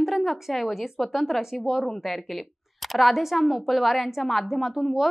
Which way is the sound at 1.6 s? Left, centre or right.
Centre.